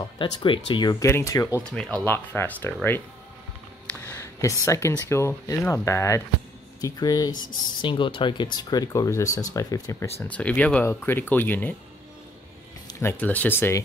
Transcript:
That's great. So you're getting to your ultimate a lot faster, right? His second skill is not bad. Decrease single target's critical resistance by 15%. So if you have a critical unit, like let's just say